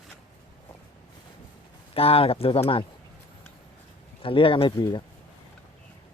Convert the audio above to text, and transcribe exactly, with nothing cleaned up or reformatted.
เก้านะครับโดยประมาณ ถ้าเรียกกันไม่ปีครับ